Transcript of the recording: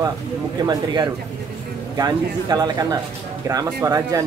ముఖ్యమంత్రి గారు గాంధీజీ కలల కన్నా గ్రామ స్వరాజ్యాన్ని.